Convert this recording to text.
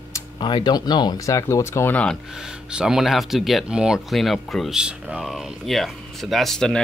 I don't know exactly what's going on. So I'm gonna have to get more cleanup crews. Yeah, so that's the next.